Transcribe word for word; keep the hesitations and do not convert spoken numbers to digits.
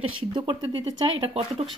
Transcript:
এটা সিদ্ধ করতে দিতে চাই। এটা কতটুকু